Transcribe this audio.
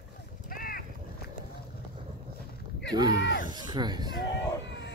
Jesus Christ.